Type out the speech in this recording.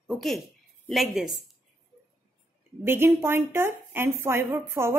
Okay, like this. Begin pointer and forward.